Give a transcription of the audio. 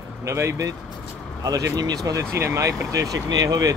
Nový byt, ale že v něm nic moc věcí nemají, protože všechny jeho věci.